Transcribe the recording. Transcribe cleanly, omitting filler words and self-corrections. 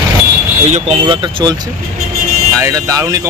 এই যে কম্বো ব্যাগটা চলছে, আর এটা দারুণই।